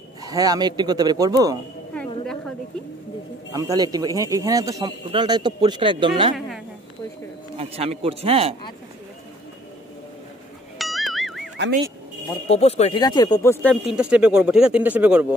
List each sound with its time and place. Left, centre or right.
0.2 s speech: centre
3.5 s speech: centre
7.5 s speech: right
10.8 s music: centre
12.4 s speech: left; by 15.2 s centre